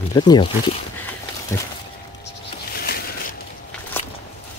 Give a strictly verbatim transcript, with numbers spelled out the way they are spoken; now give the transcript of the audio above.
Rất nhiều anh chị. Đây.